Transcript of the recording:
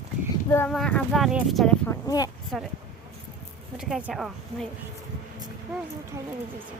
Była mała awaria w telefonie. Nie, sorry. Poczekajcie, o, no już. No już zwyczajnie widzicie.